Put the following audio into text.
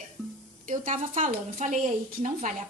Eu tava falando, falei aí que não vale a